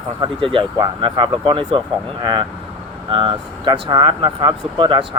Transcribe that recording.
ค่อนข้างที่จะใหญ่กว่านะครับ แล้วก็ในส่วนของ การชาร์จนะครับ Super Dart.